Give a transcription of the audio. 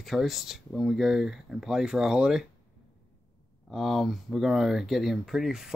Coast when we go and party for our holiday. We're gonna get him pretty.